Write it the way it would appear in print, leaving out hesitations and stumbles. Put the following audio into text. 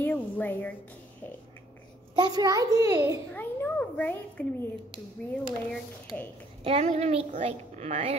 Layer cake. That's what I did. I know, right? It's gonna be a 3-layer cake. And I'm gonna make like mine.